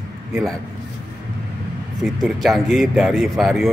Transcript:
Inilah fitur canggih dari Vario